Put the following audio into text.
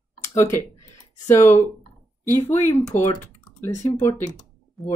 Okay, so if we import, let's import the